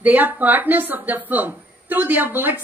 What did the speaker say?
They are partners of the firm. Through their words.